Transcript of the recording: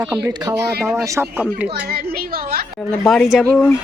Complete, খাওয়া দাওয়া সব কমপ্লিট। আমরা বাড়ি যাব।